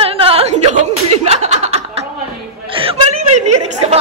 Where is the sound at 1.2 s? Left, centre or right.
Right.